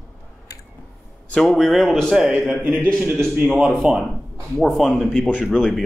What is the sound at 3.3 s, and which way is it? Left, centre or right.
Speech, right.